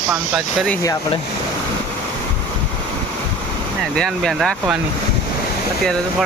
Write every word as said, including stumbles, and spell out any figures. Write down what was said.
કામકાજ કરી છે આપણે ને ધ્યાન બ્યાન રાખવાની. અત્યારે તો.